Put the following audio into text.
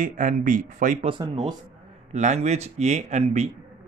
And B. 5% knows language A and B.